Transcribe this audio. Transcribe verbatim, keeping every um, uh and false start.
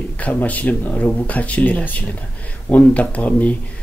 kha ma chilim robu kha chile la chile da on dakpa mi.